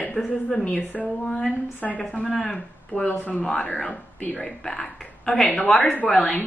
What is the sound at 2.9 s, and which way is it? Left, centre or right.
Speech, left.